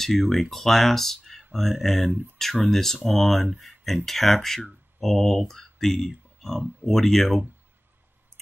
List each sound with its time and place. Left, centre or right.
0.0 s speech: centre
2.0 s speech: right
2.3 s speech: centre